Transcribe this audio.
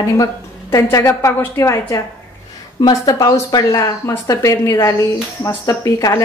आणि मग त्यांच्या गप्पा गोष्टी व्हायच्या. मस्त पाऊस पडला, मस्त पेरणी झाली, मस्त पीक आलं.